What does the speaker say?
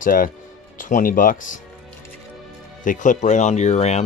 20 bucks. They clip right onto your Ram.